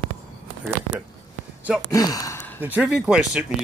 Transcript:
Okay, good. So, the trivia question.